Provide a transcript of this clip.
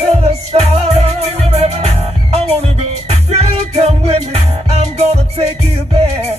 The stars. I wanna go, girl, come with me. I'm gonna take you there.